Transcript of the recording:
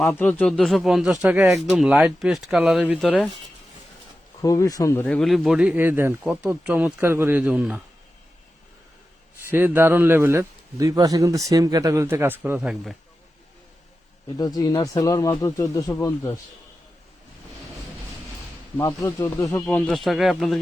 মাত্র 1450 টাকা, একদম লাইট পেস্ট কালারের ভিতরে, খুবই সুন্দর। এগুলি বডি, এই দেন কত চমৎকার করে এই যে ওড়না, সে দারুণ লেভেলের। দুই পাশে কিন্তু সেম ক্যাটাগরিতে কাজ করা থাকবে। এটা হচ্ছে ইনার সেলোয়ার, মাত্র 1450, মাত্র 1450 টাকায় আপনাদের।